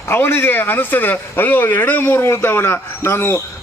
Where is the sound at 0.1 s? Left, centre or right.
Left.